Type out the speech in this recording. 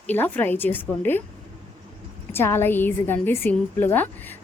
ఇలా ఫ్రై చేసుకోండి. చాలా ఈజీగా అండి, సింపుల్గా.